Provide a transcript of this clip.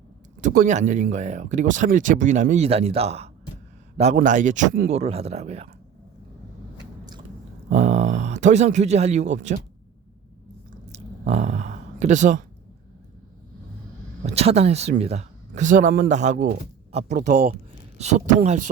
뚜껑이 안 열린 거예요. 그리고 삼위일체 부인하면 이단이다 라고 나에게 충고를 하더라고요. 더 이상 교제할 이유가 없죠. 그래서 차단했습니다. 그 사람은 나하고 앞으로 더 소통할 수